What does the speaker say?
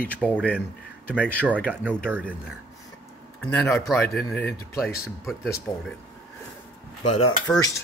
Each bolt in to make sure I got no dirt in there. And then I pried it into place and put this bolt in. But first,